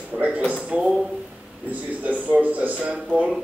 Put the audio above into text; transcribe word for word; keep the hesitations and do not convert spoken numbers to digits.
Reclast four. This is the first sample.